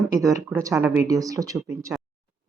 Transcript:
ఇదివరకు కూడా చాలా వీడియోస్లో చూపించాను.